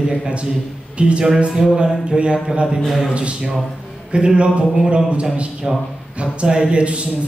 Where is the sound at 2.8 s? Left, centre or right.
Centre.